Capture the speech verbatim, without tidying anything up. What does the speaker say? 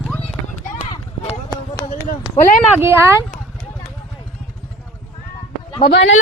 Walay magian? Baba na.